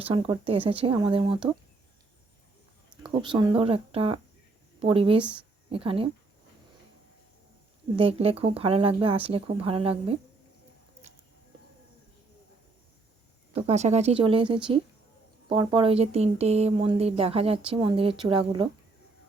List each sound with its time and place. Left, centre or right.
0.0 s speech: centre
3.0 s speech: centre
5.2 s speech: centre
5.7 s speech: centre
7.9 s speech: centre
13.5 s speech: right